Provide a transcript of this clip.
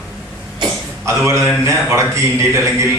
അതുപോലെ തന്നെ വടക്കേ ഇന്ത്യയിൽ അല്ലെങ്കിൽ